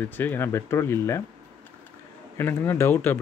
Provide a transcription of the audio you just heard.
ஏன்னா பெட்ரோல் இல்லை. எனக்கு என்ன டவுட்.